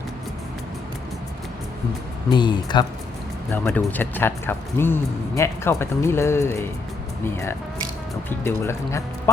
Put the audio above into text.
นี่ครับ เรามาดูชัดๆครับ นี่แงะเข้าไปตรงนี้เลย นี่ฮะ ลองพลิกดูแล้วก็งัด